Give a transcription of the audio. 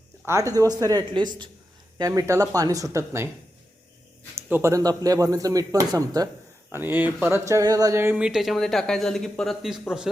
8 दिवस तरी ॲटलिस्ट या मिठाला पाणी सुटत नाही, तोपर्यंत आपल्या बरणीतलं मीठ पण संपतं. आणि परतच्या वेळेला ज्यावेळी मीठ याच्यामध्ये टाकायचं झालं की परत तीच प्रोसेस.